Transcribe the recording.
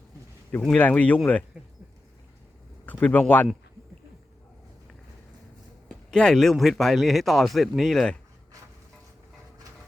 เดี๋ยวพรุ่งนี้แรงไม่ได้ยุ่งเลย เขาปิดบางวัน แก้เรื่องผิดไปนี่ให้ต่อเสร็จนี้เลย